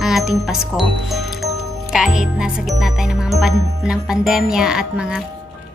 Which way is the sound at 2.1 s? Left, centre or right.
Centre.